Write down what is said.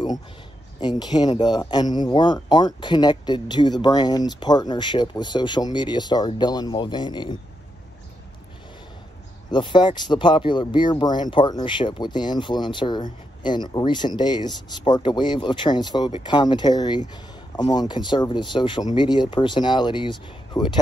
In Canada and aren't connected to the brand's partnership with social media star Dylan Mulvaney. The facts: the popular beer brand partnership with the influencer in recent days sparked a wave of transphobic commentary among conservative social media personalities who